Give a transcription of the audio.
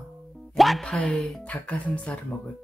양파에 닭가슴살을 먹을까?